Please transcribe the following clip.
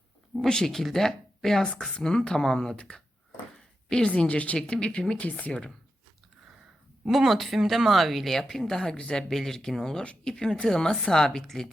Bu şekilde beyaz kısmını tamamladık. Bir zincir çektim, ipimi kesiyorum. Bu motifimi de maviyle yapayım, daha güzel belirgin olur. İpimi tığıma sabitledim.